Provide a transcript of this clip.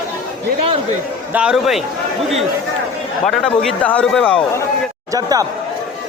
हे 10 रुपये. 10 रुपये. बुगी. बटाटा भुगी 10 रुपये भाव. जगताप.